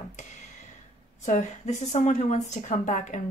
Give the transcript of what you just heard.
So this is someone who wants to come back and